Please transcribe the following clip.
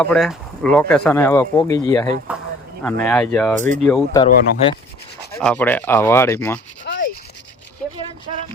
આપણે લોકેશન હવે પોગી ગયા છે અને આજ વિડીયો ઉતારવાનો છે આપણે આ વાડીમાં.